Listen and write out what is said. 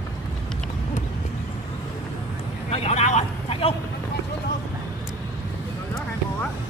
Nó vỏ đau rồi, sẵn vô. Rồi đó hai mùa á.